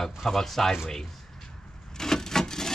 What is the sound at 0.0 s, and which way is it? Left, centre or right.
Speech, centre.